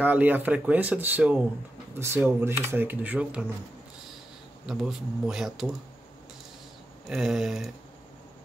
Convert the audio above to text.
Ali a frequência do seu. Deixa eu sair aqui do jogo para não morrer à toa.